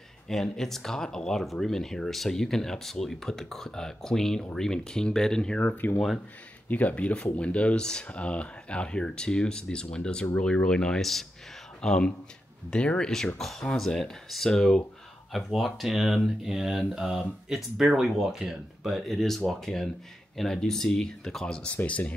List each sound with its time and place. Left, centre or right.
0.3 s speech: centre
5.6 s speech: left; by 11.0 s centre
11.0 s speech: centre; by 13.1 s left
13.4 s speech: centre
21.8 s speech: left